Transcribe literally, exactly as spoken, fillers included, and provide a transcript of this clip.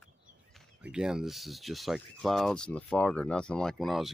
Again, this is just like the clouds and the fog are nothing like when I was a